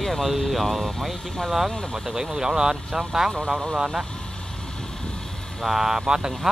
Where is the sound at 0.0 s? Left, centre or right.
Centre.